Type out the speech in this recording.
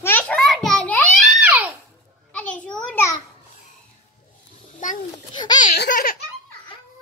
Nah, sudah deh. Ada sudah. Bang.